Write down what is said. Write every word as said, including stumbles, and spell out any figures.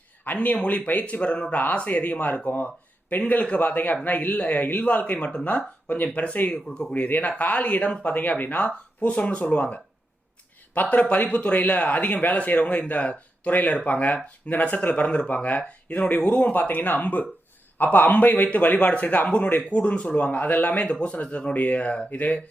அந்நிய மொழி பயிற்சி பெறணுன்ற ஆசை அதிகமாக இருக்கும். பெண்களுக்கு பார்த்தீங்க அப்படின்னா இல் இல்வாழ்க்கை மட்டும்தான் கொஞ்சம் பிரச்சனை கொடுக்கக்கூடியது. ஏன்னா காலி இடம் பார்த்தீங்க அப்படின்னா பூசம்னு சொல்லுவாங்க. பத்திர பதிப்பு துறையில அதிகம் வேலை செய்கிறவங்க இந்த துறையில இருப்பாங்க, இந்த நட்சத்திரத்தில் பிறந்திருப்பாங்க. இதனுடைய உருவம் பார்த்தீங்கன்னா அம்பு. அப்ப அம்பை வைத்து வழிபாடு செய்து அம்புனுடைய கூடுன்னு சொல்லுவாங்க. அதெல்லாமே இந்த பூச நட்சத்திரனுடைய இது.